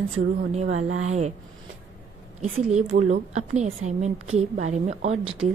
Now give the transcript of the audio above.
शुरू होने वाला है, इसीलिए वो लोग अपने असाइनमेंट के बारे में और डिटेल।